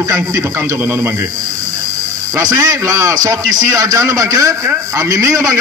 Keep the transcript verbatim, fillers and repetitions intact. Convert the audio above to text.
Kang ti pakam jolo non bangke. Lasi la sok kisi arjan bangke a meaning bangke.